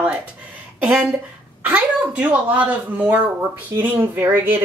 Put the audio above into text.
And I don't do a lot of more repeating variegated.